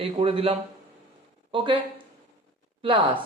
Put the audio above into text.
এই করে দিলাম, ওকে, প্লাস।